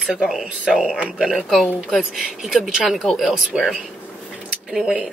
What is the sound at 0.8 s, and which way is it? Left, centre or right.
Speech, right.